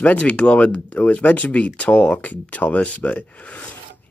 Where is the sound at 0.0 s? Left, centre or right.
Left.